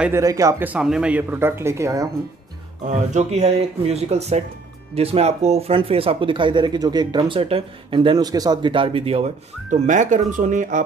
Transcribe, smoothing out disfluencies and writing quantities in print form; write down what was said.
दे रहा है कि आपके सामने मैं ये प्रोडक्ट लेके आया हूँ, जो कि है एक म्यूजिकल सेट, जिसमें आपको फ्रंट फेस आपको दिखाई दे रहा है कि जो कि एक ड्रम सेट है एंड then उसके साथ गिटार भी दिया हुआ है। तो मैं करण सोनी।